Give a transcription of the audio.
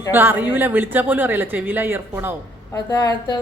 അറിയൂല, വിളിച്ചാ പോലും അറിയില്ല, ചെവിയിലാ ഇയർഫോണാവും. അത്.